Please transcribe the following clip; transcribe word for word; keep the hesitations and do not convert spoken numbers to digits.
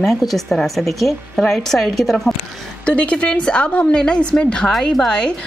है कुछ इस तरह से। देखिए राइट साइड की तरफ हम, तो देखिए फ्रेंड्स अब हमने ना इसमें ढाई बाय।